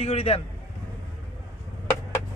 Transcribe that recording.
গরি দেন।